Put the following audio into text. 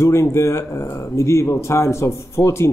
During the medieval times of 14th